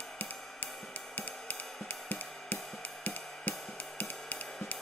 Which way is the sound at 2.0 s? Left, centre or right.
Left.